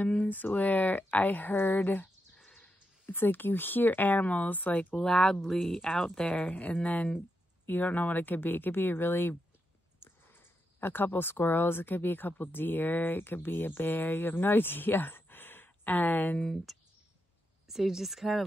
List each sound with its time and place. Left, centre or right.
0.3 s speech: left
3.1 s speech: left
4.9 s speech: centre
6.2 s speech: left
7.6 s speech: left
16.7 s clicking: centre
17.6 s speech: centre